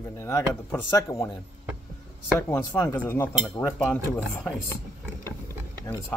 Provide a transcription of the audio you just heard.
And I got to put a second one in. Second one's fun because there's nothing to grip onto with a vise. And it's hot.